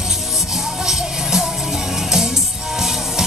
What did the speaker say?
Have a head for the mountains.